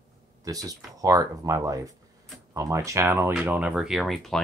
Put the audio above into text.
This is part of my life. On my channel, you don't ever hear me playing.